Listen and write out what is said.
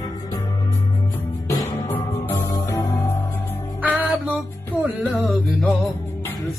I've looked for love in all the